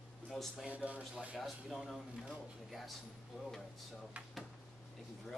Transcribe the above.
Most landowners like us, we don't own the gas and oil rights, so they can drill.